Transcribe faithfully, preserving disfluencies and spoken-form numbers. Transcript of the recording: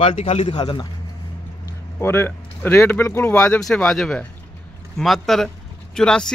बाल्टी खाली दिखा देना। और रेट बिल्कुल वाजिब से वाजिब है, मात्र चौरासी।